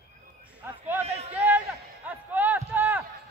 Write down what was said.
As costas à esquerda! As costas!